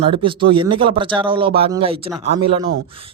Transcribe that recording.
నడిపిస్తూ ఎన్నికల ప్రచారంలో భాగంగా ఇచ్చిన హామీలను